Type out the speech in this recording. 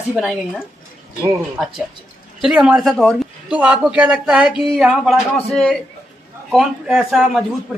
बनाई गई ना? अच्छा अच्छा, चलिए हमारे साथ और भी। तो आपको क्या लगता है कि यहाँ बड़ागांव से कौन ऐसा मजबूत?